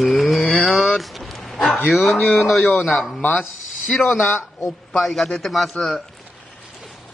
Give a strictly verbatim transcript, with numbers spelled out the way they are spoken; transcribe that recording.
牛乳のような真っ白なおっぱいが出てます。